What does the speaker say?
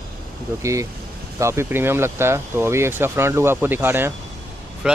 जो कि काफ़ी प्रीमियम लगता है। तो अभी इसका फ्रंट लुक आपको दिखा रहे हैं।